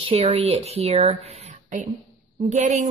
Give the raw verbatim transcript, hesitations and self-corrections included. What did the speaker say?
Chariot here. I'm getting